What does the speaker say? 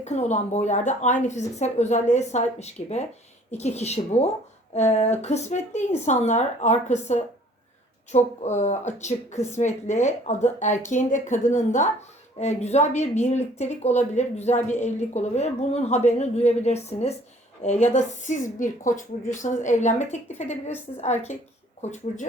Yakın olan boylarda aynı fiziksel özelliğe sahipmiş gibi iki kişi bu. Kısmetli insanlar, arkası çok açık, kısmetli, adı erkeğin de kadının da güzel bir birliktelik olabilir, güzel bir evlilik olabilir. Bunun haberini duyabilirsiniz. Ya da siz bir koç burcuysanız evlenme teklif edebilirsiniz erkek koç burcu.